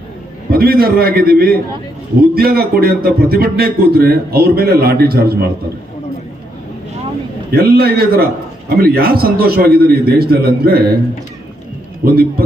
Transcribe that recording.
ಪದವೀಧರರಾಗಿದ್ದೀವಿ, ಉದ್ಯೋಗ ಕೊಡಿ ಅಂತ ಪ್ರತಿಭಟನೆ ಕೂತ್ರೆ ಅವ್ರ ಮೇಲೆ ಲಾಠಿ ಚಾರ್ಜ್ ಮಾಡ್ತಾರೆ. ಎಲ್ಲ ಇದೇ ತರ. ಆಮೇಲೆ ಯಾರು ಸಂತೋಷವಾಗಿದ್ದಾರೆ ಈ ದೇಶದಲ್ಲಿ ಅಂದ್ರೆ ಒಂದು 20.